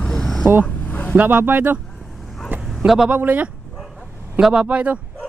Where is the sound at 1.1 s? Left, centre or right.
Right.